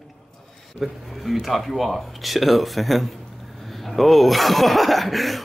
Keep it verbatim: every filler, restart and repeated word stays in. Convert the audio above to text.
Let me top you off. Chill, fam. Oh.